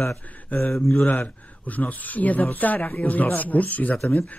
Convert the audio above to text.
Melhorar os nossos cursos, exatamente.